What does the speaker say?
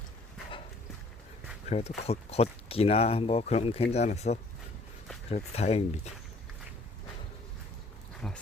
그래도 걷기나 뭐 그런 건 괜찮아서 그래도 다행입니다.